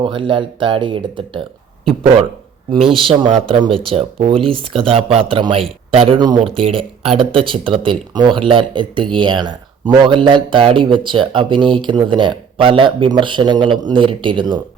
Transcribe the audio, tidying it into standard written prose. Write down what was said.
മോഹൻലാൽ താടിയെടുത്തിട്ട്. ഇപ്പോൾ മീശ മാത്രം വെച്ച് പോലീസ് കഥാപാത്രമായി തരുൺ മൂർത്തിയുടെ അടുത്ത ചിത്രത്തിൽ മോഹൻലാൽ എത്തുകയാണ്. മോഹൻലാൽ താടി വെച്ച് അഭിനയിക്കുന്നതിന് പല വിമർശനങ്ങളും നേരിട്ടിരുന്നു.